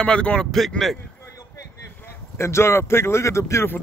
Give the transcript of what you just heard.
I'm about to go on a picnic. Enjoy my picnic. Look at the beautiful